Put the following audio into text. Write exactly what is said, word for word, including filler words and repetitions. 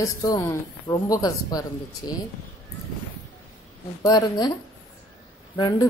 டேஸ்ட்டும் ரொம்ப கசப்பாக இருந்துச்சு. பாருங்க, ரெண்டு.